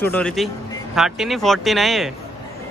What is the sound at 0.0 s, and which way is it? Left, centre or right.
A man's voice, centre.